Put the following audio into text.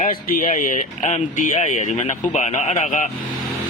STS ရယ် MTS ရယ်ဒီမှာနှစ်ခုပါနော်အဲ့ဒါက။